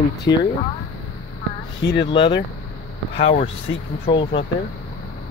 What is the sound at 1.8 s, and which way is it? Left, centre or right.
Speech, left.